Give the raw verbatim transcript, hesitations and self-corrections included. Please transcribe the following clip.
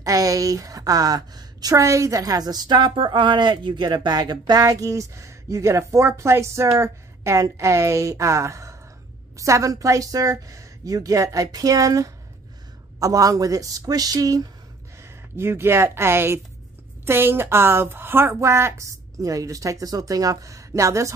A uh, tray that has a stopper on it. You get a bag of baggies. You get a four-placer and a uh, seven-placer. You get a pin along with its squishy. You get a thing of heart wax. You know, you just take this little thing off. Now, this